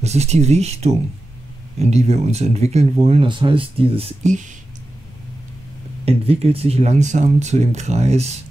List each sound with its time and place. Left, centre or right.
0.0 s speech: right
6.0 s speech: right